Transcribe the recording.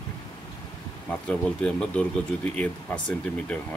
মাত্রা বলতে আমরা দৈর্ঘ্য যদি এ 5 সেন্টিমিটার হয়।